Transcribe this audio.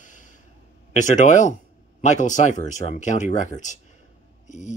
Mr. Doyle? Michael Cyphers from County Records.